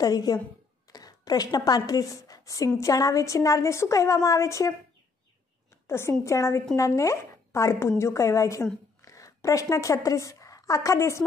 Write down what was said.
તરીકે. પ્રશ્ન 35, સિંગચણા વેચનારને શું કહેવામાં આવે છે? તો સિંગચણા વેચનારને ભાડપુંજો કહેવાય છે. પ્રશ્ન 36, આખા દેશમાં